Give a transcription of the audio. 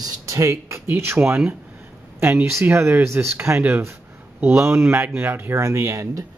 Take each one, and you see how there's this kind of lone magnet out here on the end.